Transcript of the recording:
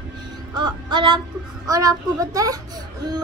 और आपको पता है।